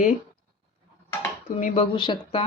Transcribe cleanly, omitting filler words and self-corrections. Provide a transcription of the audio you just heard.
तुम्ही बघू शकता.